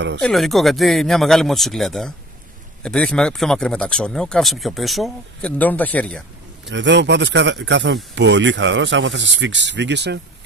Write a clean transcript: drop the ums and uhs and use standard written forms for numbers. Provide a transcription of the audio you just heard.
Λογικό, γιατί μια μεγάλη μοτοσυκλέτα, επειδή έχει πιο μακρύ μεταξώνιο, κάθεσαι πιο πίσω και τεντώνουν τα χέρια. Εδώ πάντως κάθομαι πολύ χαλαρός. Άμα θες να σφίξεις, σφίγγεσαι.